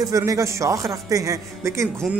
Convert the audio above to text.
फिरने का शौक रखते हैं, लेकिन घूमने।